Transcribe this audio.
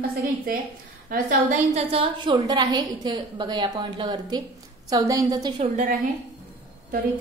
कसं घ्यायचंय, 14 इंचाचं शोल्डर आहे, इथे बघा या पॉइंटला वरती 14 इंचाचं शोल्डर आहे. तर इथे.